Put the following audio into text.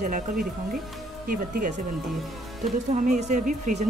जलाकर भी दिखाऊंगी कि बत्ती कैसे बनती है। तो दोस्तों हमें इसे अभी फ्रीजर।